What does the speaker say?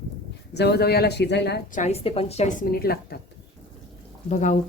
जवळजवळ याला शिजायला 40 ते 45 मिनिट लागतात. बघा.